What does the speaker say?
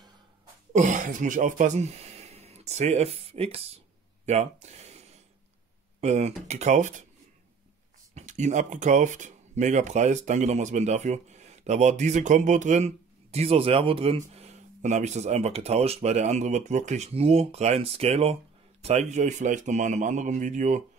Oh, jetzt muss ich aufpassen. CFX, ja, gekauft. Ihn abgekauft. Mega Preis. Danke nochmal, Sven, dafür. Da war diese Combo drin, dieser Servo drin. Dann habe ich das einfach getauscht, weil der andere wird wirklich nur rein Scaler. Zeige ich euch vielleicht nochmal in einem anderen Video.